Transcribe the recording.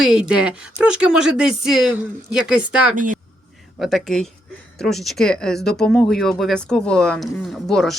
Вийде. Трошки, може, десь якесь так. Отакий. Трошечки з допомогою обов'язково борошна.